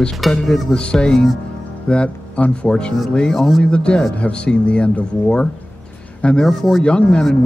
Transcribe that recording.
Is credited with saying that, unfortunately, only the dead have seen the end of war, and therefore young men and